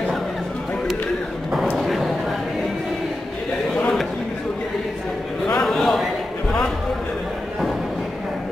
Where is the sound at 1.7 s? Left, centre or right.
Centre.